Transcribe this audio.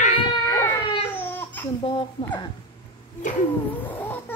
Yung buhok mo ah.